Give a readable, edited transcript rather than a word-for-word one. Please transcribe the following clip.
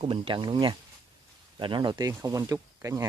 Của Bình Trần luôn nha. Lời nói đầu tiên không quên chúc cả nhà.